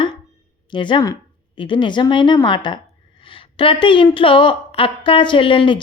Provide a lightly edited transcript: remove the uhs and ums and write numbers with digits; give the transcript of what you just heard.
నిజం, ఇది నిజమైన మాట. ప్రతి ఇంట్లో అక్కా చెల్లెల్ని.